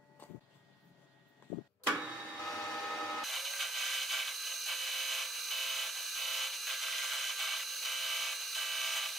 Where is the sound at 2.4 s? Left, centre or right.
Centre.